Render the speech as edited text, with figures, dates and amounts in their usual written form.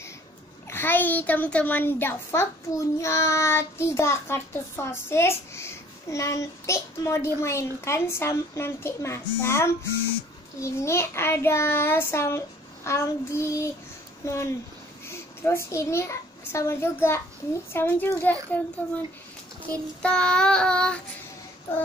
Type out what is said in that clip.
Hai teman-teman, Dava punya 3 kartu sosis. Nanti mau dimainkan nanti malam. Ini ada Anggi Non. Terus ini sama juga, teman-teman. Kita.